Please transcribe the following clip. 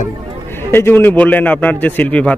এই যে উনি বললেন আপনার যে শিল্পী ভাতা।